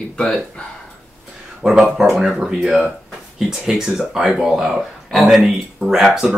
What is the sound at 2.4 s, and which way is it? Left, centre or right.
Speech, centre.